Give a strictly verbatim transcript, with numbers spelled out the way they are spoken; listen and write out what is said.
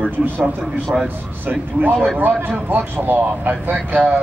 Or do something besides sing to each other? Well, we brought two books along. I think uh,